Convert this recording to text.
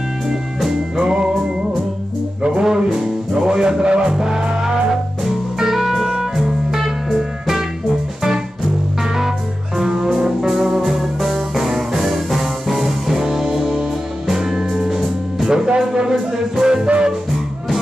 No, no voy a trabajar. Total con este sueldo.